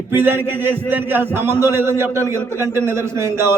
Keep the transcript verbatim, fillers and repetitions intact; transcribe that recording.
చెప్పేదానికి చేసేదానికి అసలు సంబంధం లేదని చెప్పడానికి ఎంతకంటే నిదర్శనం ఏం కావాలి?